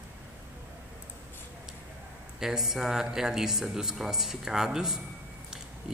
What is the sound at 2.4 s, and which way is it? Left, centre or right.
Speech, centre.